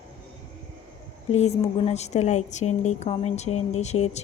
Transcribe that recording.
Please ముగ్గు నచ్చితే like చేయండి, కామెంట్ చేయండి, షేర్ చేయండి.